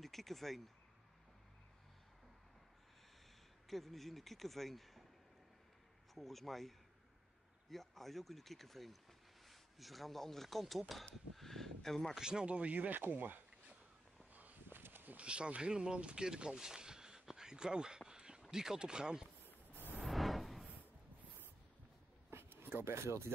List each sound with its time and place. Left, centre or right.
0.0 s speech: centre
3.6 s speech: centre
6.1 s speech: centre
7.7 s speech: centre
11.3 s a sound: centre
12.2 s speech: centre
12.7 s speech: right
14.3 s walk: right
14.8 s a sound: right
15.1 s speech: right
20.1 s music: centre
22.3 s a sound: right